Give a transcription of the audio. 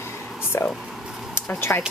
So I'll try to